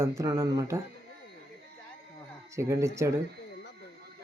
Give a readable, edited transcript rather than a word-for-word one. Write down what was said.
అంటున్నాడు అనమాట. చికెన్ ఇచ్చాడు.